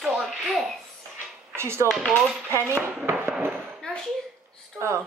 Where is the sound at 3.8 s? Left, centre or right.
Left.